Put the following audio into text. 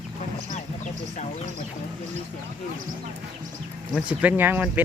มันถ่ายมาแต่เช้ายังบ่จบ ยังมีเสียงเพลง มันสิเป็นหยัง มันเป็